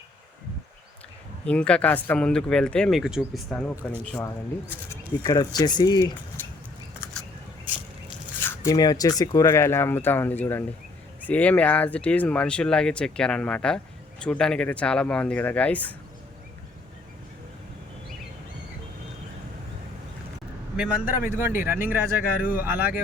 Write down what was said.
ఇంకా కాస్త ముందుకు వెళ్తే మీకు చూపిస్తాను, ఒక్క నిమిషం ఆగండి. ఇక్కడ వచ్చేసి ఈమె వచ్చేసి కూరగాయలు అమ్ముతా ఉంది చూడండి. Same as it is మనుషుల్లాగే చెక్కారనమాట. చూడ్డానికి అయితే చాలా బాగుంది కదా గాయస్. మేమందరం ఇదిగోండి రన్నింగ్ రాజా గారు అలాగే.